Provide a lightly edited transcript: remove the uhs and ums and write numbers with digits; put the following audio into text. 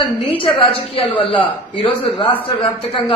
నీచ రాజకీయాల వల్ల ఈరోజు రాష్ట్ర వ్యాప్తంగా.